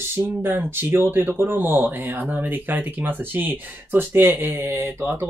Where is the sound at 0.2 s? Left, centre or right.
Right.